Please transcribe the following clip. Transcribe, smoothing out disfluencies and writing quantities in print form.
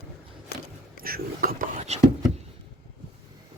Şöyle kapağı açalım.